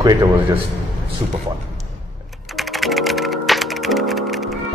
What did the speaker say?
Equator was just super fun.